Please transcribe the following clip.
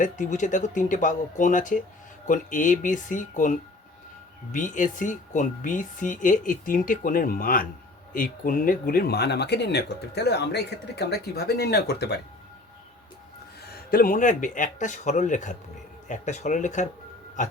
ত্রিভুজে দেখো তিনটে কোণ আছে, কোণ ABC, কোণ বিএসি, কোণ বিসিএ, এই তিনটে কোণের মান, এই কোণগুলির মান আমাকে নির্ণয় করতে হবে। তাহলে আমরা এই ক্ষেত্রে আমরা কীভাবে নির্ণয় করতে পারি? তাহলে মনে রাখবে একটা সরল রেখার পরে, একটা সরলরেখার।